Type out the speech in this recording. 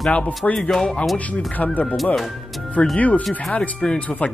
Now, before you go, I want you to leave a comment there below. For you, if you've had experience with like